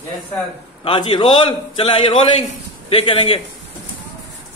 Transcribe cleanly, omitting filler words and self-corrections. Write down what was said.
Yes sir. हाँ जी, role चले आइए, रोलिंग, टेक करेंगे।